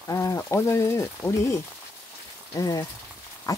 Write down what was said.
오늘 우리